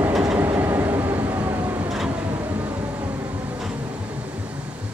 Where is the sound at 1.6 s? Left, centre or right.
Right.